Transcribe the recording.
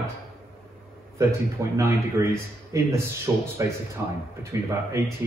13.9 degrees in this short space of time, between about 80